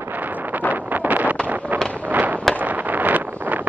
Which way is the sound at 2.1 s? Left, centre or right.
Right.